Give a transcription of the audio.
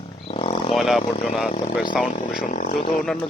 ময়লা আবর্জনা, তারপরে সাউন্ড পলিউশন, যেহেতু অন্যান্য।